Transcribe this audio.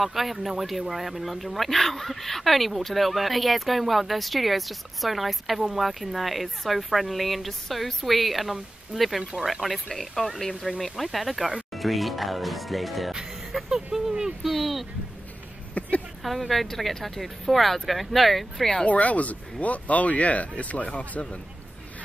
I have no idea where I am in London right now. I only walked a little bit. But yeah, it's going well. The studio is just so nice. Everyone working there is so friendly and just so sweet, and I'm living for it, honestly. Oh, Liam's ringing me. I better go. 3 hours later. How long ago did I get tattooed? 4 hours ago. No, 3 hours. 4 hours? What? Oh yeah, it's like 7:30.